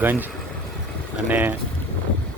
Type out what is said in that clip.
ગંજ અને.